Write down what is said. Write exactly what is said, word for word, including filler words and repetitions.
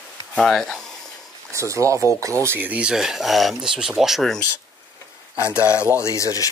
Right, so there's a lot of old clothes here. These are, um, this was the washrooms, and uh, a lot of these are just